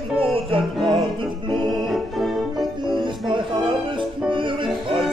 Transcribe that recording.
Roads and mountains blue. With these my harvest spirit.